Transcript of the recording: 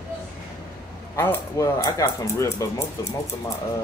I got some rib, but most of my.